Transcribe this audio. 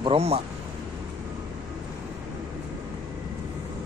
Brahma.